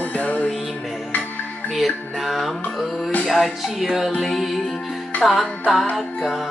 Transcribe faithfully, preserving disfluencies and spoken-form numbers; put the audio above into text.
Đời mẹ Việt Nam ơi, ai chia ly tan tác.